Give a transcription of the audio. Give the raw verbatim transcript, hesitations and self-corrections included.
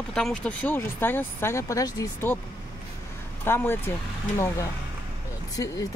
Потому что все уже, Саня, Саня, подожди, стоп. Там эти много.